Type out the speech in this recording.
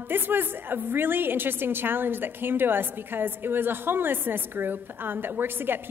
This was a really interesting challenge that came to us because it was a homelessness group that works to get people